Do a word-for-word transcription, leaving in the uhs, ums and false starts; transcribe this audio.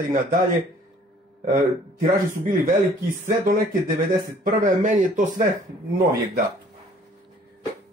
I nadalje. E, tiraži su bili veliki sve do neke devedeset prve, meni je to sve novijeg datuma.